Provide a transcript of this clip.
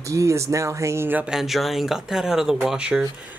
Gi is now hanging up and drying. Got that out of the washer.